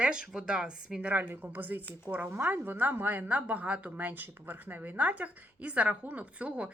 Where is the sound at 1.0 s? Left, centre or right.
Right.